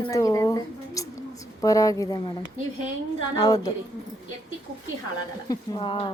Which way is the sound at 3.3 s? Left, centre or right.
Centre.